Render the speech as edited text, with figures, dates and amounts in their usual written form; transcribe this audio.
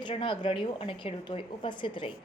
ક્ષેત્રના અગ્રણીઓ અને ખેડૂતોએ ઉપસ્થિત રહી.